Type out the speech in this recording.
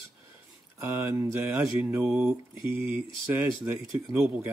And as you know, he says that he took the noble